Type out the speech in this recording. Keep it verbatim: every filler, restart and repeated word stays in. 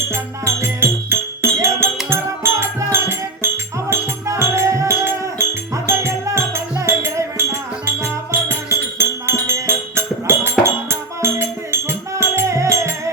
தன்னாலே ஏமன் வரமாட்டானே அவன் முன்னாலே. அந்த எல்லாம் வல்ல இறைவன் ராமன் சொன்னாலே, ராம ராம ராமா என்று சொன்னாலே.